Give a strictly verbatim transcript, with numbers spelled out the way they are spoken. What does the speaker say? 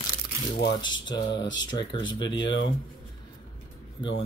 We watched uh, Striker's video going.